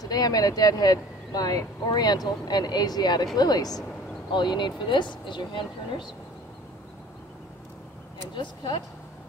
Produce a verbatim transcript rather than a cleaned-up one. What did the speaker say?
Today I'm going to deadhead my Oriental and Asiatic lilies. All you need for this is your hand pruners. And just cut.